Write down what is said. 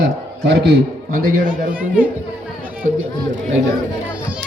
వారికి అందజేయడం జరుగుతుంది. కొద్దిగా.